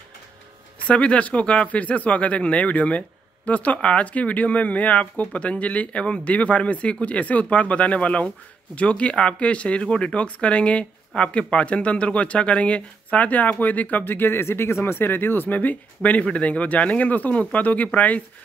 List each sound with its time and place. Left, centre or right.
0.8 s speech: left